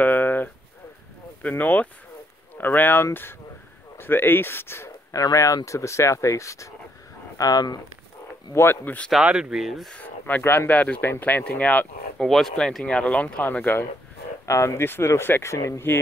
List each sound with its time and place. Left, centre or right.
0.0 s a sound: left
1.4 s speech: left
5.1 s speech: left
7.3 s speech: left
8.5 s speech: left
9.2 s speech: centre
9.9 s speech: left
10.7 s speech: centre
12.3 s speech: centre; by 13.6 s left
14.4 s speech: left